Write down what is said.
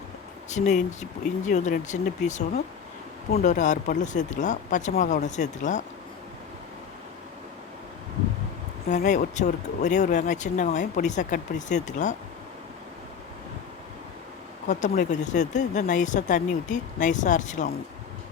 சின்ன இஞ்சி வந்து 2 சின்ன பீஸ் ஒன்று, பூண்டு ஒரு 6 பல்லு சேர்த்துக்கலாம். பச்சை மிளகா ஒன்று சேர்த்துக்கலாம். வெங்காயம் ஒரே ஒரு வெங்காயம், சின்ன வெங்காயம் பொடிசாக கட் பண்ணி சேர்த்துக்கலாம். கொத்தமல்லி கொஞ்சம் சேர்த்து இதை நைஸாக தண்ணி ஊற்றி நைஸாக அரைச்சிக்கலாம்.